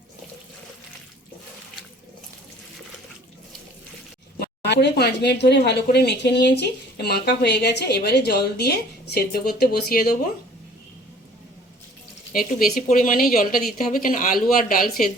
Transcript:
করে 5 মিনিট ধরে ভালো করে মেখে নিয়েছি, মাখা হয়ে গেছে। এবারে জল দিয়ে সেদ্ধ করতে বসিয়ে দেবো। একটু বেশি পরিমাণেই জলটা দিতে হবে, কেন আলু আর ডাল সেদ্ধ।